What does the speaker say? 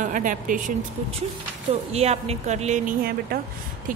Adaptations कुछ, तो ये आपने कर लेनी है बेटा, ठीक।